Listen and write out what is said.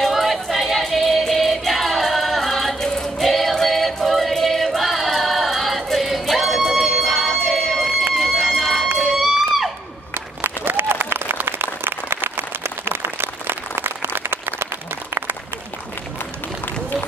Ой, стояли ребята, белые кудреватые, белые кудреватые, усы не женаты.